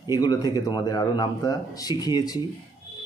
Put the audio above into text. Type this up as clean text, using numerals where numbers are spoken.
এগুলো থেকে তোমাদের আরও নামতা শিখিয়েছি।